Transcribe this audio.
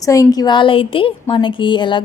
So ఇంక ఇవాళ అయితే మనకి ఎలా.